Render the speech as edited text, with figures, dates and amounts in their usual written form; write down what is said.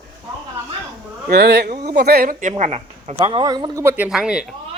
ของกะละมัง เดี๋ยวนี้คือบ่ใส่มันเตรียมกันน่ะ คันสองเอามันคือบ่เตรียมถังนี่ โอ้